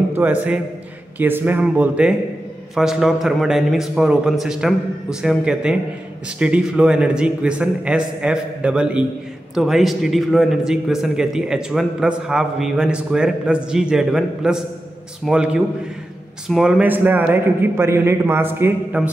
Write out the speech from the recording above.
तो ऐसे केस में हम बोलते हैं first law of thermodynamics for open system, उसे हम कहते हैं steady flow energy equation SFEE। तो भाई steady flow energy equation कहती है H1 plus half V1 square plus GZ1 plus small q। Small में इसलिए आ रहा है क्योंकि per unit mass के टर्म्स।